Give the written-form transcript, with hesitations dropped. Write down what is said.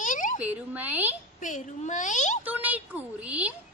பெருமை பெருமை துணை கூறின்.